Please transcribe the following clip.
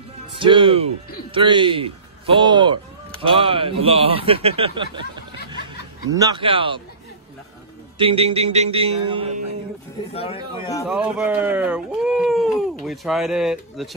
2, 3, 4, 5. Knockout. Ding, ding, ding, ding, ding. It's over. Woo! We tried it. The